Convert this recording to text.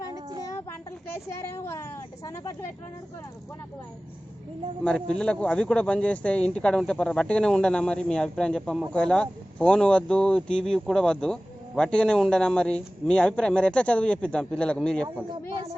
పండించిన పంటలు కేసీఆర్ ఏమో సన్నపట్లు పెట్టమన్నాడు, కొనకు. మరి పిల్లలకు అవి కూడా బంద్ చేస్తే ఇంటికాడ ఉంటే వట్టిగానే ఉండనా? మరి మీ అభిప్రాయం చెప్పమ్మ. ఒకవేళ ఫోన్ వద్దు, టీవీ కూడా వద్దు, వట్టిగానే ఉండనా? మరి మీ అభిప్రాయం, మరి ఎట్లా చదువు చెప్పిద్దాం పిల్లలకు మీరు చెప్పండి.